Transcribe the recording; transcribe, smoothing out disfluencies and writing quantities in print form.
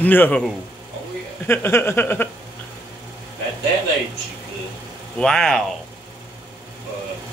No. Oh, yeah. At that age, she could. Wow. But.